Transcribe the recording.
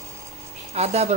Ada.